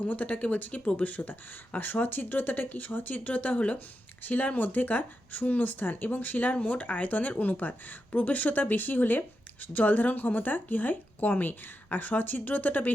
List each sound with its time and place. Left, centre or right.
0.1 s speech: left